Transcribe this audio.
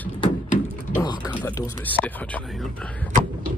Oh god, that door's a bit stiff actually.